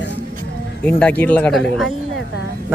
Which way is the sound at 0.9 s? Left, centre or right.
Centre.